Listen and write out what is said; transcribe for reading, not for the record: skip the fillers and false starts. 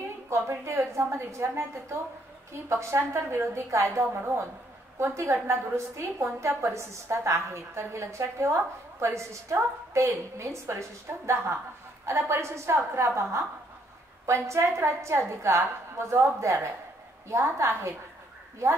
Competitive एक्झाममध्ये विचारण्यात येतो की पक्षांतर विरोधी कायदा म्हणून कोणती घटना दुरुस्ती कोणत्या परिशिष्टात आहे, तर हे लक्षात ठेवा, परिशिष्ट 10 मीन्स परिशिष्ट 10. आता परिशिष्ट 11 पहा. पंचायत राजचे अधिकार व जबाबदाऱ्या यात आहेत. या.